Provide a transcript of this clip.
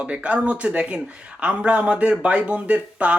হবে। কারণ হচ্ছে দেখেন, আমরা আমাদের ভাই বোনদের